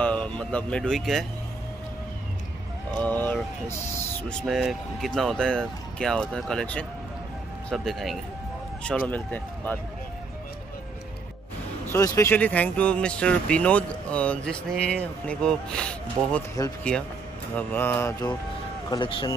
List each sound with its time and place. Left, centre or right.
0.0 s speech: centre
3.0 s speech: centre
11.9 s speech: centre